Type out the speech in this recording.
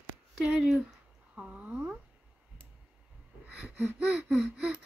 Dad, you... Huh?